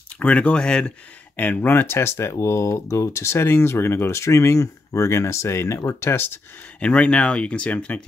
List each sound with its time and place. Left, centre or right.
0.2 s speech: left
6.8 s speech: centre